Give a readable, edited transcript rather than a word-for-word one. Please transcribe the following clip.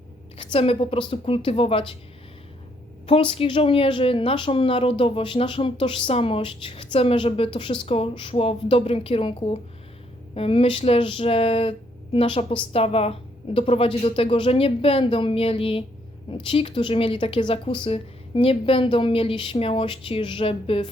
Chcemy po prostu kultywować polskich żołnierzy, naszą narodowość, naszą tożsamość. Chcemy, żeby to wszystko szło w dobrym kierunku. Myślę, że nasza postawa doprowadzi do tego, że nie będą mieli, ci, którzy mieli takie zakusy, nie będą mieli śmiałości, żeby